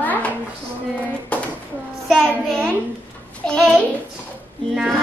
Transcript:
5, 6, 7, 8, 9.